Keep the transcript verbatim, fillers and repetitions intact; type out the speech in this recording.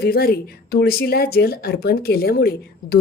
रविवारी तुळशीला जल अर्पण केल्यामुळे.